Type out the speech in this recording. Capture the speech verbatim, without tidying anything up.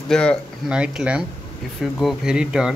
The night lamp, if you go very dark.